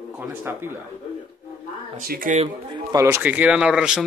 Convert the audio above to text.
con esta pila. Así que para los que quieran ahorrarse un